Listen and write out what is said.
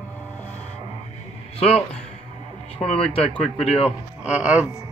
So, just want to make that quick video. I've